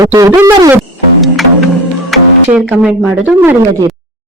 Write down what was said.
ಒತ್ತುವುದು ಮರೆಯದಿರಿ. Share, comment ಮಾಡೋದು ಮರೆಯದಿರಿ.